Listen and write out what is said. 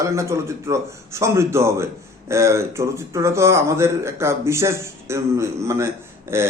না চলচ্চিত্র সমৃদ্ধ হবে। চলচ্চিত্রটা তো আমাদের একটা বিশেষ মানে।